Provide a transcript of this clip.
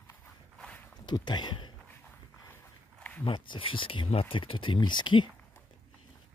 Tutaj matce wszystkich matek do tej miski.